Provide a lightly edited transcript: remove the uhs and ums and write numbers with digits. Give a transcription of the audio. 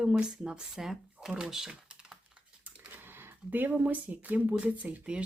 На все хороше. Дивимось, яким буде цей тиждень.